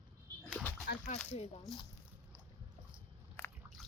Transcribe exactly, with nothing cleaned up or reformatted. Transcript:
And part two done.